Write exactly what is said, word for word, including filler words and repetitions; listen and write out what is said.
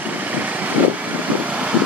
(no speech)